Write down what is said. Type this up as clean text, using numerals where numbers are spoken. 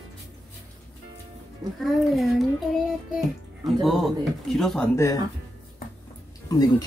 가위 안 들렸지? 이거 길어서 안 돼. 근데 이건.